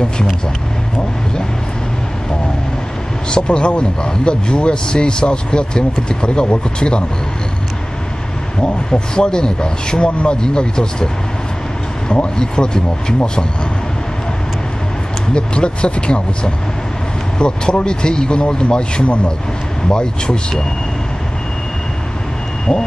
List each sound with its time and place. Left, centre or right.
3.3 s speech: left
8.5 s speech: left
12.1 s speech: left
15.3 s speech: left